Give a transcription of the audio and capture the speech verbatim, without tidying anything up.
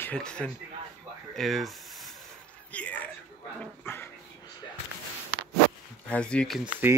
Kitchen is, yeah. As you can see.